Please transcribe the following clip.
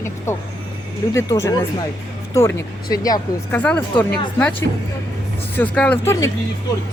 Хто? Люди теж не знають. Вторник. Все, дякую. Сказали вторник, значить, все, сказали вторник. Не вторник.